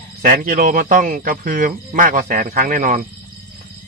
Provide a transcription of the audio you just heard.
100,000 กิโลมันต้องกระพือมากกว่าแสนครั้งแน่นอน